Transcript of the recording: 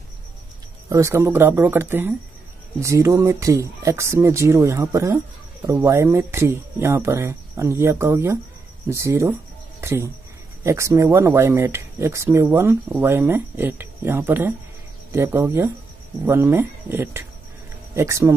अब इसका हम लोग ग्राफ ड्रॉ करते हैं। 0 में 3, x में 0 यहाँ पर है और y में 3 यहाँ पर है, और ये आपका हो गया 0 3, x में 1 y में 8, x में 1 y में 8 यहाँ पर है, तो आपका हो गया 1 में 8, x में।